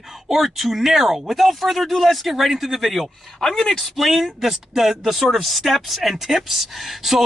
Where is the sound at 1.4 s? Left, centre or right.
Centre.